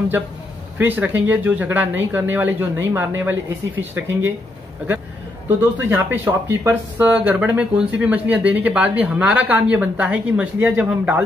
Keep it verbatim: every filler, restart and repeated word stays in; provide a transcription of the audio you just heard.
जब फिश रखेंगे जो झगड़ा नहीं करने वाले, जो नहीं मारने वाले, ऐसी फिश रखेंगे। अगर तो दोस्तों यहाँ पे शॉपकीपर्स गड़बड़ में कौन सी भी मछलियां देने के बाद भी हमारा काम ये बनता है कि मछलियां जब हम डाल।